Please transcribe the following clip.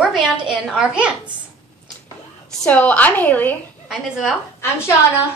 We're band in our pants. So I'm Haley. I'm Isabel. I'm Shauna.